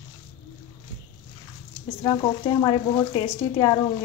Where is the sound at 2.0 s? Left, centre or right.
Centre.